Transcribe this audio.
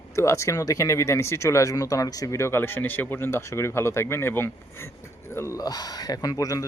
তো আজকের মতো এখানে বিদায় নিচ্ছি, চলে আসবো নতুন আর কিছু ভিডিও কালেকশন। সে পর্যন্ত আশা করি ভালো থাকবেন এবং আল্লাহ, এখন পর্যন্ত।